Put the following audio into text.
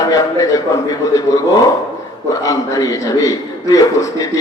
আমি আপনি যখন বিপদে পড়ব, কোরআন দাঁড়িয়ে যাবে। প্রিয় উপস্থিতি।